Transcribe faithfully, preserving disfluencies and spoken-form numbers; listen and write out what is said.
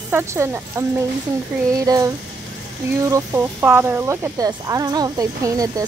Such an amazing, creative, beautiful father. Look at this. I don't know if they painted this.